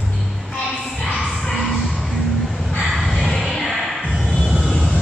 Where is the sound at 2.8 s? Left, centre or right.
Centre.